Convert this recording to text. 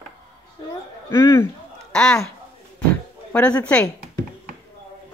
No. M, A, P. What does it say?